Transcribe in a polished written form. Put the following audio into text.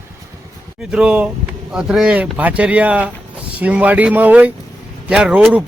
મિત્રો, અત્રે ભાચરિયા સીમવાડીમાં હોય ત્યાં રોડ.